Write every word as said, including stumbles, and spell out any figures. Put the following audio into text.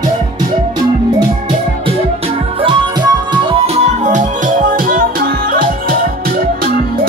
(no speech)